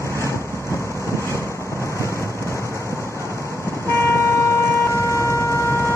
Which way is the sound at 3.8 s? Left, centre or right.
Left.